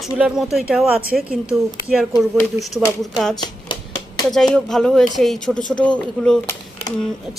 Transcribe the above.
চুলার মতো এটাও আছে, কিন্তু কি আর করবো, এই দুষ্টু বাবুর কাজ। তা যাই হোক, ভালো হয়েছে এই ছোট ছোট এগুলো।